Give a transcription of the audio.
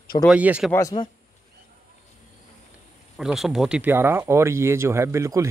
छोटू आइए इसके पास में। और दोस्तों बहुत ही प्यारा, और ये जो है बिल्कुल।